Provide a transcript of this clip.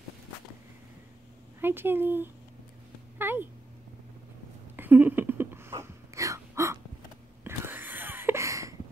Hi, Chili. Hi.